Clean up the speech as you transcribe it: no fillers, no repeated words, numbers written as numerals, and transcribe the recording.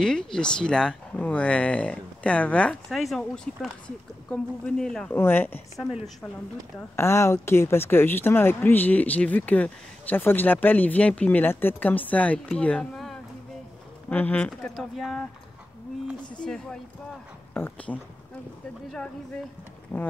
Je suis là. Ouais. Ça va? Ça, ils ont aussi peur, comme vous venez là. Ouais. Ça met le cheval en doute. Hein. Ah, ok. Parce que justement, avec lui, j'ai vu que chaque fois que je l'appelle, il vient et puis il met la tête comme ça. Et puis. Ouais, parce que quand on vient, oui, c'est ça. Ils ne voient pas. Ok. Donc, vous êtes déjà arrivé. Ouais.